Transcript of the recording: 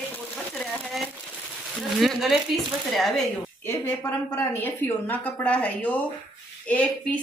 एक और बच रहा है, सिंगल पीस बच रहा है यो। ये वे परंपरा नहीं है, फियोना कपड़ा है यो, एक पीस।